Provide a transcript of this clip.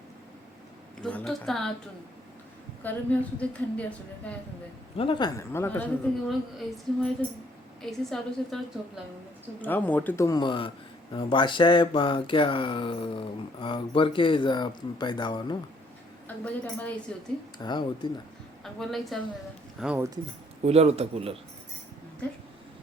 झोपतोच तानातून. गरमी असू दे, थंडी असू दे, काय असू दे. मला काय नाही, मला कसं. मला तिथे एवढं एसीमुळे तर, एसी चालू असेल तरच झोप लागली, नाही तर झोप. हाँ, मोटी तुम बादशाह है क्या अकबर के पैदा हुआ ना? अकबरच्या टायमाला एसी होती? हाँ, होती ना. अकबरला विचारून. हाँ, होती ना, कूलर होता, कूलर. तर.